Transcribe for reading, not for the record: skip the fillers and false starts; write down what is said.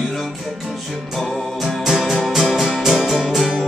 You don't care 'cause you're bored.